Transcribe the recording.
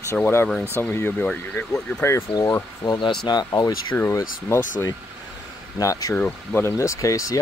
or whatever, and some of you will be like, you get what you pay for. Well, that's not always true. It's mostly not true. But in this case, yeah,